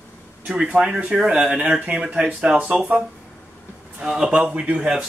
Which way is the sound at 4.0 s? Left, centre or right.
Centre.